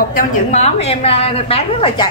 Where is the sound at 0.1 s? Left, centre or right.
Left.